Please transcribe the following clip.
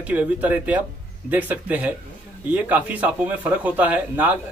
की विविधता रहते हैं, आप देख सकते हैं। ये काफी सांपों में फर्क होता है। नाग।